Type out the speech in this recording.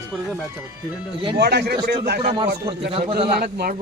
Match ಆಗುತ್ತೆ. ಕೂಡ ಮಾಡಿಸ್ಕೊಡ್ತೀನಿ. ಆಗ್ಬೋದಲ್ಲ?